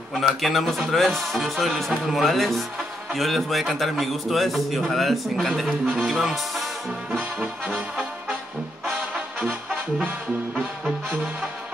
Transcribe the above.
Bueno, aquí andamos otra vez. Yo soy Luis Ángel Morales y hoy les voy a cantar Mi Gusto Es y ojalá les encante. Aquí vamos.